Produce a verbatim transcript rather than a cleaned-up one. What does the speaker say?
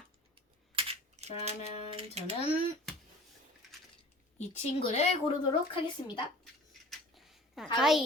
그러면 저는 이 친구를 고르도록 하겠습니다. 자, 가위.